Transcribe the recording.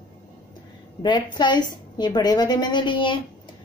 Bread slice ये बड़े वाले मैंने लिए हैं।